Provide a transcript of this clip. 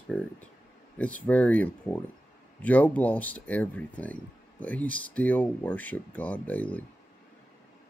Spirit. It's very important. Job lost everything, but he still worshiped God daily.